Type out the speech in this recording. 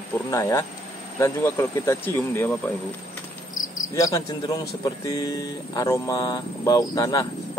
Sempurna ya. Dan juga kalau kita cium dia Bapak Ibu, dia akan cenderung seperti aroma bau tanah.